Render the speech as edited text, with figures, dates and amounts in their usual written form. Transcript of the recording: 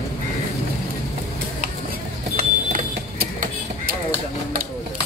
ஆ okay, அங்கே நின்னா கூட ஓகே.